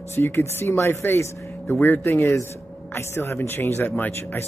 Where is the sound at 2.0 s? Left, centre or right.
Left.